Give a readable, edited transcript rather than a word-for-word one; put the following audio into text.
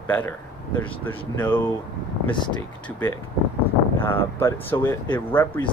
better. There's no mistake too big. But so it represents.